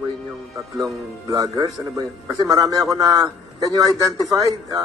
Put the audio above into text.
Inyong tatlong vloggers? Ano ba yun? Kasi marami ako na, can you identify?